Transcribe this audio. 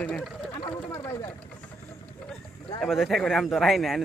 এবার দেখতে করে আমি ধরাই না।